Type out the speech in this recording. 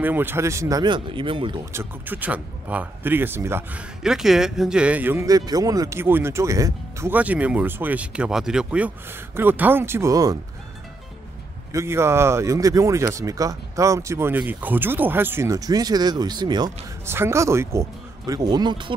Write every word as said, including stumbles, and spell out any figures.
매물 찾으신다면 이 매물도 적극 추천 봐드리겠습니다. 이렇게 현재 영대병원을 끼고 있는 쪽에 두 가지 매물 소개시켜 봐드렸고요. 그리고 다음 집은 여기가 영대병원이지 않습니까? 다음 집은 여기 거주도 할 수 있는 주인 세대도 있으며 상가도 있고, 그리고 원룸 투